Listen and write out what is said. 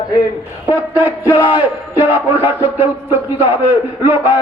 প্রত্যেক জেলায় জেলা প্রশাসককে উদ্যোগ নিতে হবে। লোকায়ত।